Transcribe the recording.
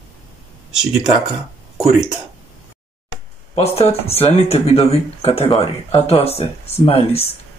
Шигитака Курита. Постојат следните видови категории, а тоа се Smileys.